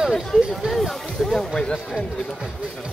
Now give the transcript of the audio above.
C'est bien, moi ils apprennent les enfants.